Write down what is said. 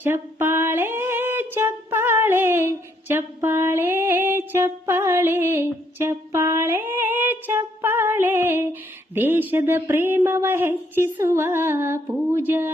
ಚಪ್ಪಾಳೆ ಚಪ್ಪಾಳೆ ಚಪ್ಪಾಳೆ ಚಪ್ಪಾಳೆ ಚಪ್ಪಾಳೆ ಚಪ್ಪಾಳೆ, ದೇಶದ ಪ್ರೇಮವ ಹೆಚ್ಚಿಸುವ ಪೂಜಾ.